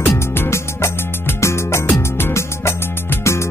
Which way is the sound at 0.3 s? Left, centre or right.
Left.